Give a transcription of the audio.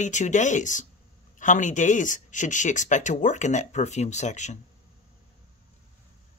2 days. How many days should she expect to work in that perfume section?